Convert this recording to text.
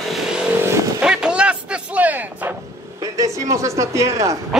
We bless this land. Bendecimos esta tierra.